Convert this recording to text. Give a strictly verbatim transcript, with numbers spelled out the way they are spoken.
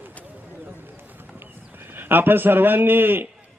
आपण सर्वांनी.